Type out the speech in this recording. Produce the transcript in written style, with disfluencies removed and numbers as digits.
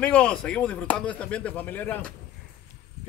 Amigos, seguimos disfrutando de este ambiente familiar.